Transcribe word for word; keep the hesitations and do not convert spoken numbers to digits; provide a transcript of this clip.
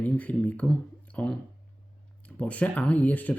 Filmiku o Porsche. A i jeszcze.